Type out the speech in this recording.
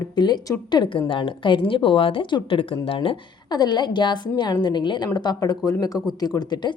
അടുപ്പിൽ ചുട്ടെടുക്കുന്നതാണ്, കരിഞ്ഞു പോവാതെ ചുട്ടെടുക്കുന്നതാണ്. അതല്ല ഗ്യാസുമ്മയാണെന്നുണ്ടെങ്കിൽ നമ്മുടെ പപ്പടക്കോലുമൊക്കെ കുത്തി കൊടുത്തിട്ട്.